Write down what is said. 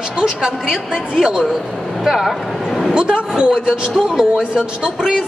Что ж конкретно делают? Так. Куда ходят, что носят, что производят.